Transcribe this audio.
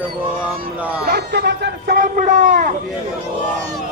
আমরা। রাষ্ট্রভাষার চামড়া।